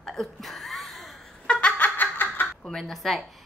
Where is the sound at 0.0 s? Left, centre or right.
Centre.